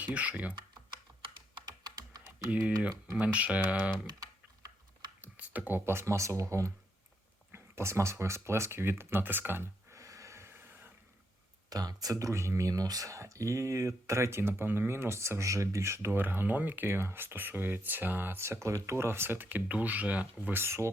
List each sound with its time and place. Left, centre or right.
0.0 s speech: centre
1.6 s computer keyboard: right
2.5 s speech: centre
5.2 s speech: right
9.9 s snort: right
11.7 s speech: right
12.3 s speech: right
16.1 s speech: right